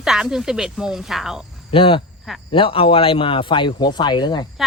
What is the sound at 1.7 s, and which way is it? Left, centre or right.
Speech, left.